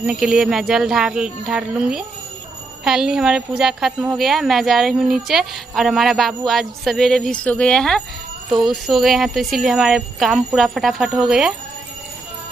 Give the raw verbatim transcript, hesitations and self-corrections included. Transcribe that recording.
के लिए मैं जल ढार ढार लूँगी। फाइनली हमारे पूजा खत्म हो गया, मैं जा रही हूँ नीचे। और हमारा बाबू आज सवेरे भी सो गए हैं, तो सो गए हैं तो इसीलिए हमारे काम पूरा फटाफट हो गया।